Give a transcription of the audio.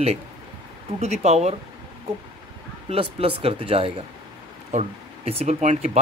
2 to the power को plus plus करते जाएगा और डेसिमल पॉइंट के बाद।